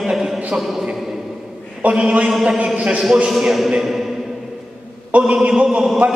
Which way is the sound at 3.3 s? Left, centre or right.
Centre.